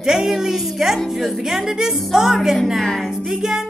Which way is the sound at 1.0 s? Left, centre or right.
Centre.